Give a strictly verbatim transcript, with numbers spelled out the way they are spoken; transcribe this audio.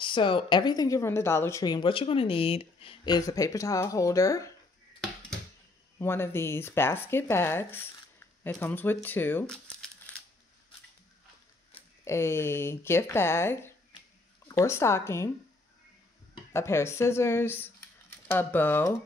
So everything here from the Dollar Tree, and what you're gonna need is a paper towel holder, one of these basket bags. It comes with two, a gift bag or stocking, a pair of scissors, a bow.